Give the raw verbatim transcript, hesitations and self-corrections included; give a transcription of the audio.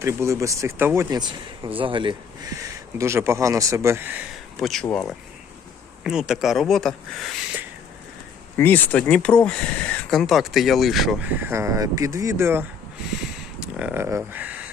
Були без цих тавотниць, взагалі дуже погано себе почували. Ну, така робота. Місто Дніпро. Контакти я лишу е, під відео. Е,